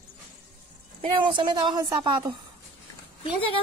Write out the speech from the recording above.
Mira cómo se mete abajo el zapato. Fíjense que